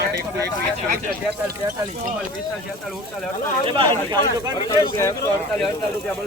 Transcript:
43, 43, 44, 45, 46, 47, 48, 48 રૂપિયા, 148, 48 રૂપિયા.